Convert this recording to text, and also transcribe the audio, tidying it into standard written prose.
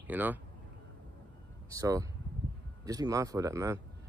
You know? So just be mindful of that, man.